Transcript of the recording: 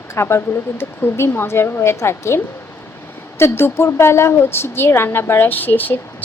খাবারগুলো কিন্তু খুবই মজার হয়ে থাকে। তো দুপুরবেলা হচ্ছে গিয়ে রান্না বাড়া শেষে।